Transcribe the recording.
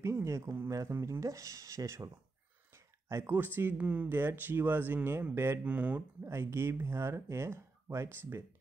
যে marathon মিটিংটা শেষ হলো। I could see that she was in a bad mood. I gave her a white sweet.